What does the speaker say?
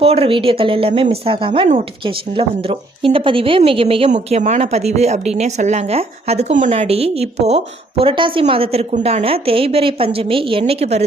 போடுற வீடியோக்கள் எல்லாமே மிஸ் ஆகாமல் நோட்டிஃபிகேஷனில் வந்துடும். இந்த பதிவு மிக மிக முக்கியமான பதிவு அப்படின்னே சொல்லாங்க. அதுக்கு முன்னாடி இப்போது புரட்டாசி மாதத்திற்குண்டான தேய்பிறை பஞ்சமி என்னைக்கு வருது?